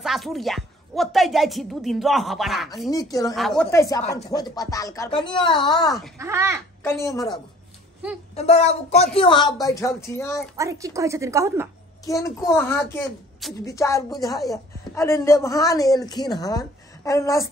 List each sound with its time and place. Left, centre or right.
0.0 s a woman's voice: centre
2.9 s a woman's voice: centre
3.3 s a woman's voice: centre
3.7 s a woman's voice: centre
6.1 s a woman's voice: centre
6.8 s a woman's voice: centre
8.4 s a woman's voice: left
10.5 s a woman's voice: centre
12.1 s a woman's voice: centre